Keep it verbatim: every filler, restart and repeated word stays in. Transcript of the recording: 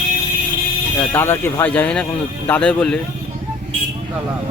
হ্যাঁ, দাদা কি ভাই জানি না, কিন্তু দাদাই বললে।